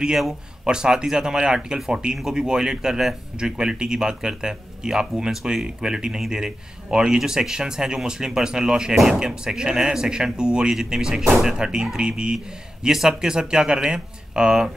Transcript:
है वो, और साथ ही साथ हमारे आर्टिकल 14 को भी वॉयलेट कर रहा है जो इक्वालिटी की बात करता है कि आप वुमेंस को इक्वालिटी नहीं दे रहे। और ये जो सेक्शंस हैं जो मुस्लिम पर्सनल लॉ शरीयत के सेक्शन है, सेक्शन 2 और ये जितने भी सेक्शंस हैं 13 3B, ये सब के सब क्या कर रहे हैं,